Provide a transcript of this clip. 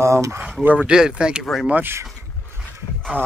Whoever did, thank you very much.